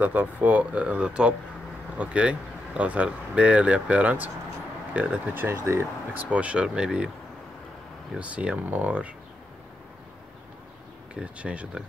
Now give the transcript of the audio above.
That are four on the top, okay, those are barely apparent. Okay, let me change the exposure, maybe you see them more. Okay, change the